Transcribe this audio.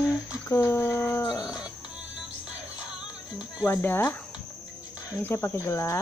Ke wadah. Ini saya pakai gelas.